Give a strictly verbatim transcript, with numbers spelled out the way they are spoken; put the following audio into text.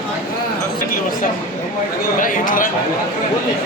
వస్తారు.